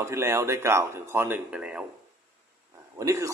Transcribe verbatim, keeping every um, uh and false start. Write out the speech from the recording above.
ที่แล้วได้กล่าวถึงข้อหนึ่งไปแล้ว วันนี้คือ